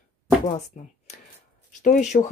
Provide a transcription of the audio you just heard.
Классно. Что еще